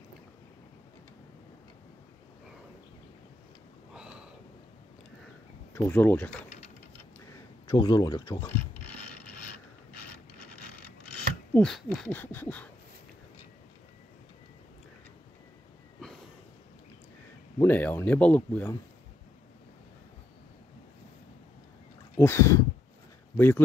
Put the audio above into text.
Çok zor olacak. Çok zor olacak, çok. Uf uf uf uf uf. Bu ne ya? Ne balık bu ya? Uf. Bıyıklı.